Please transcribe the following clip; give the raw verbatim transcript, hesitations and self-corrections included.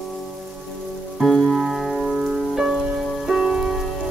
(no speech)